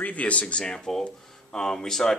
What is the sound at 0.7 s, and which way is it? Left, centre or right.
Speech, centre.